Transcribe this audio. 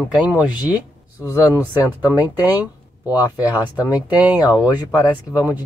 Em Mogi, Suzano no centro também tem. Poá Ferraz também tem. Ó, hoje parece que vamos de